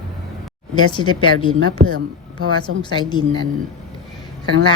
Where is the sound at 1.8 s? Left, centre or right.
Right.